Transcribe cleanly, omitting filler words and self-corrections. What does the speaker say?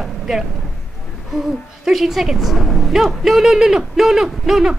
Get up. Ooh, 13 seconds. No, no, no, no, no, no, no, no, no.